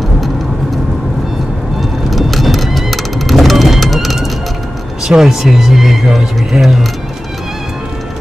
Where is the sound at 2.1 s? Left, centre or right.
Centre.